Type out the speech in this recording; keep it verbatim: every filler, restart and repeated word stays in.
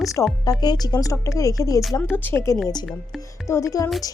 স্টকটাকে, চিকেন স্টকটাকে রেখে দিয়েছিলাম, তো ছেঁকে নিয়েছিলাম। তো ওদিকে আমি।